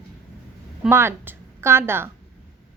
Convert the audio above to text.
মাড, কাদা।